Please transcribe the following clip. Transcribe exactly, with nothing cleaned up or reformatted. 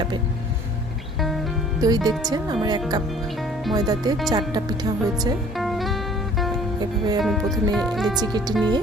যাবে। তো এই দেখছেন, আমার এক কাপ ময়দাতে চারটা পিঠা হয়েছে। এভাবে আমি প্রথমে লেচি কেটে নিয়ে।